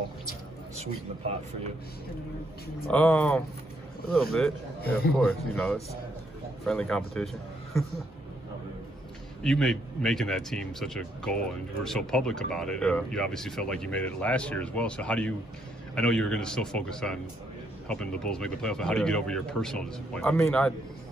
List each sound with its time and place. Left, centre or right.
0.7 s speech: right
2.9 s speech: centre
9.4 s speech: centre